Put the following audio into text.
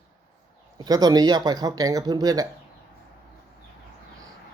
ก็ตอนนี้อยากไปเข้าแก๊งกับเพื่อนๆแหละ